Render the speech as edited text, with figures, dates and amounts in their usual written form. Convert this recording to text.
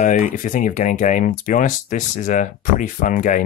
So if you're thinking of getting a game, to be honest, this is a pretty fun game.